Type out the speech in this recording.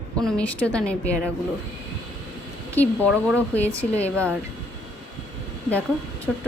কোনো মিষ্টতা নেই পেয়ারাগুলোর। কি বড় বড় হয়েছিল এবার, দেখো ছোট্ট।